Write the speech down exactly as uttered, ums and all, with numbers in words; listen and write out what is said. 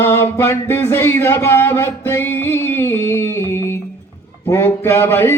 நாம் பண்டு செய்த பாவத்தை போக்கவல்.